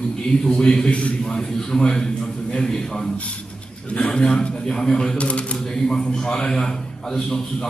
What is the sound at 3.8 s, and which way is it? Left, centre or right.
A man's voice, left.